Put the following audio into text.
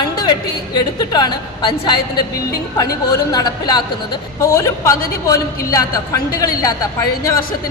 Fund വെട്ടി എടുത്തിട്ടാണ് പഞ്ചായത്തിന്റെ ബിൽഡിംഗ് പണി പോലും നടപ്പിലാക്കുന്നത്. പോലും പകുതി പോലും ഇല്ലാത്ത ഫണ്ടുകളില്ലാത്ത കഴിഞ്ഞ വർഷത്തിന്റെ.